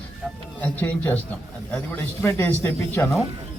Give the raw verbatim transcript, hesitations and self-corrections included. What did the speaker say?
అది చేంజ్ చేస్తాం. అది- అది కూడా ఎస్టిమేట్ వేసి తెప్పించాను.